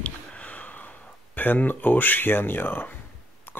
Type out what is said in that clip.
Pan Oceania.